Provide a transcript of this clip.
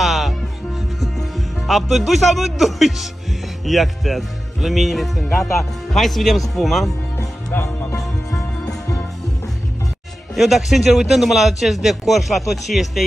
Tu duci sau nu duci? Ia câte luminile sunt gata. Hai să vedem spuma. Da, Eu, dacă sincer, uitându-mă la acest decor și la tot ce este.